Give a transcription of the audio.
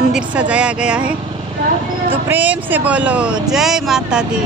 मंदिर सजाया गया है। तो प्रेम से बोलो जय माता दी।